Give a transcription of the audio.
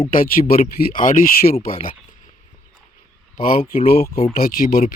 कवटाची बर्फी 250 रुपयाला, पाव किलो कवटाची बर्फी.